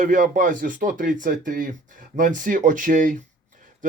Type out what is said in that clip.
Авіабазі 133, Нансі очей.